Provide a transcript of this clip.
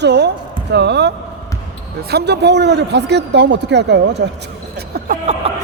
자, 3점 파울 해가지고 바스켓 나오면 어떻게 할까요? 자.